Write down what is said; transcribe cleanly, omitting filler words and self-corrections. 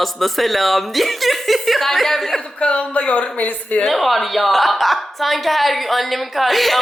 Aslında selam diye. Sen gel bir de YouTube kanalında gör Melisa'yı. Ne var ya? Sanki her gün annemin karnından.